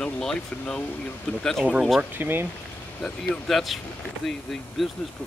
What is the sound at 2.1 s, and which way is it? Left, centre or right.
Speech, right.